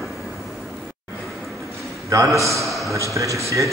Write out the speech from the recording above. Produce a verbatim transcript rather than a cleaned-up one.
Danas, znači trećeg siječnja,